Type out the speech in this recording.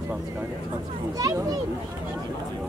2021.